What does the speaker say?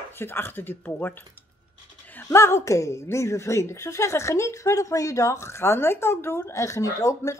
Zit achter die poort. Maar oké, lieve vrienden, ik zou zeggen, geniet verder van je dag. Ga ik ook doen. En geniet ook met